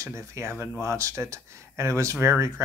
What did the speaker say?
If you haven't watched it, and it was very